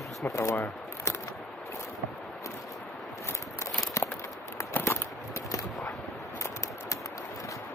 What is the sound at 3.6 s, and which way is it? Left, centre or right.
Walk, left.